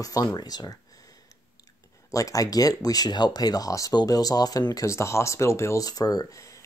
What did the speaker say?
A fundraiser. Like, I get we should help pay the hospital bills often, because the hospital bills for